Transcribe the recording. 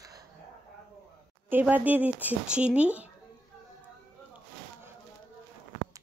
এবার দিয়ে দিচ্ছি চিনি।